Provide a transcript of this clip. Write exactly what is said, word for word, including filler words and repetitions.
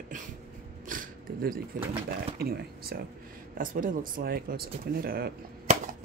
They literally put it on the back. Anyway, so that's what it looks like. Let's open it up.